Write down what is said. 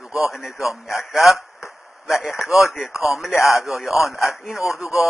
اردوگاه نظامی اشرف و اخراج کامل اعضای آن از این اردوگاه.